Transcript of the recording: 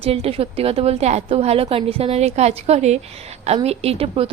জেলটা সত্যি কথা বলতে এত ভালো কন্ডিশনারে কাজ করে, আমি এটা প্রথম।